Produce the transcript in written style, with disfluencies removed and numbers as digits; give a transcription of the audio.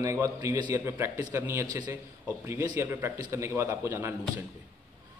के बाद previous year पे प्रैक्टिस करनी है अच्छे से, और प्रीवियस ईयर पे प्रैक्टिस करने के बाद आपको जाना है लूसेंट पे।